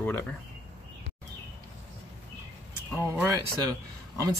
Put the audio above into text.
Whatever. Alright, so I'm gonna